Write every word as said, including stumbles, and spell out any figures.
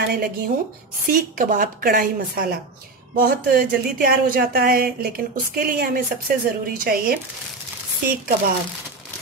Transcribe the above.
बनाने लगी हूँ सीख कबाब कढ़ाई मसाला। बहुत जल्दी तैयार हो जाता है, लेकिन उसके लिए हमें सबसे ज़रूरी चाहिए सीख कबाब।